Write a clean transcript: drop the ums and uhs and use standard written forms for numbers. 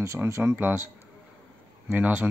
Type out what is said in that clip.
So and so on plus minus 1.